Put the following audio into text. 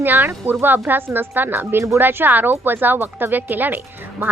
ज्ञान, पूर्व अभ्यास नसताना बिनबुडाचे आरोप वजा वक्तव्य केल्याने.